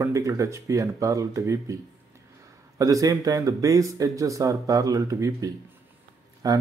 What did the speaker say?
Perpendicular to HP and parallel to VP. At the same time, the base edges are parallel to VP. And